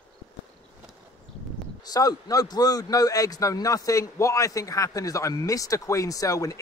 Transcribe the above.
So, no brood, no eggs, no nothing. What I think happened is that I missed a queen cell when